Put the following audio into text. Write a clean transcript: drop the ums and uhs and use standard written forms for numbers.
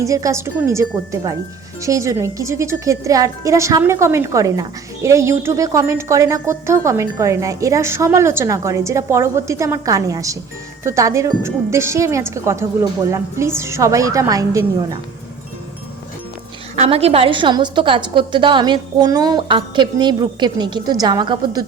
নিজের কাজটুকু নিজে করতে পারি। সেই জন্যই কিছু কিছু ক্ষেত্রে আর এরা সামনে কমেন্ট করে না, এরা ইউটিউবে কমেন্ট করে না, কোথাও কমেন্ট করে না, এরা সমালোচনা করে, যেটা পরবর্তীতে আমার কানে আসে। তো তাদের উদ্দেশ্যেই আমি আজকে কথাগুলো বললাম। প্লিজ সবাই এটা মাইন্ডে নিও না। আমাকে বাড়ির সমস্ত কাজ করতে দাও, আমি কোনো আক্ষেপ নেই, ভ্রুক্ষেপ নেই, কিন্তু জামা কাপড় দু